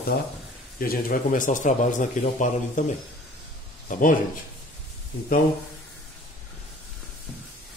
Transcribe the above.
Tá? E a gente vai começar os trabalhos naquele Opala ali também. Tá bom, gente? Então,